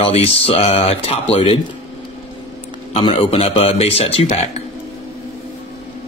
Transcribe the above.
All these top loaded. I'm going to open up a base set 2-pack.